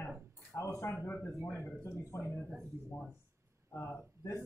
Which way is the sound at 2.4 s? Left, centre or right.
Centre.